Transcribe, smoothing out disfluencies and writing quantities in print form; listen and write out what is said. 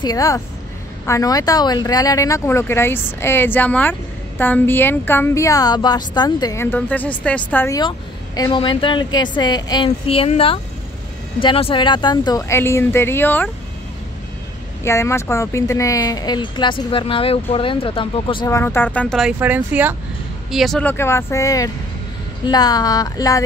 Sociedad. Anoeta o el Reale Arena, como lo queráis llamar, también cambia bastante. Entonces este estadio, el momento en el que se encienda, ya no se verá tanto el interior. Y además cuando pinten el Classic Bernabéu por dentro tampoco se va a notar tanto la diferencia. Y eso es lo que va a hacer la